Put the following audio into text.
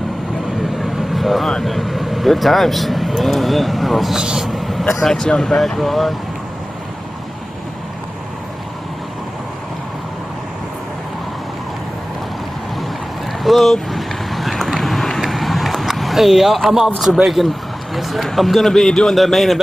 So, All right, man. Good times. Yeah. Pat you on the back real hard. Hello. Hey, I'm Officer Bacon. Yes, sir. I'm going to be doing the main